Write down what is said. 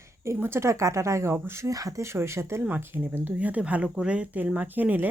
এই মোচাটা কাটার আগে অবশ্যই হাতে সরিষার তেল মাখিয়ে নেবেন। দুই হাতে ভালো করে তেল মাখিয়ে নিলে।